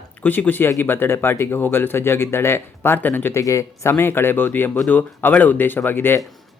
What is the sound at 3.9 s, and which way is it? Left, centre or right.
Speech, left.